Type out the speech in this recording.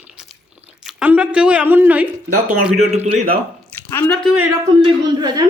আমরা কেউ এমন নই। দাও, তোমার ভিডিও একটু তুলেই দাও। আমরা কেউ এরকম নই বন্ধুরা, জানো।